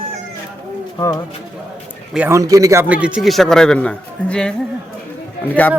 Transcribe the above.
হ্যাঁ। এখন কি নাকি আপনি কি চিকিৎসা করাইবেন না? যে। মানে কি?